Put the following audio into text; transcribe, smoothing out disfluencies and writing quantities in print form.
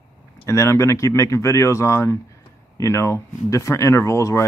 And then I'm going to keep making videos on, you know, different intervals where